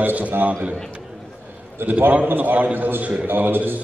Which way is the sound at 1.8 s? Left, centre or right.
Right.